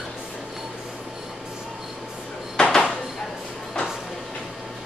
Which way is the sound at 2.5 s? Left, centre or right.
Left.